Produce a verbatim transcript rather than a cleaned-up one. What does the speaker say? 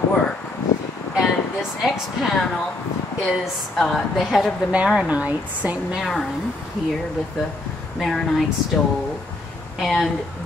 Work. And this next panel is uh, the head of the Maronites, Saint Maron, here with the Maronite stole. And